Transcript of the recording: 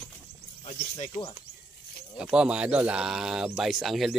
Adjust na iko ah. Yan po mga idol, Vice Angel.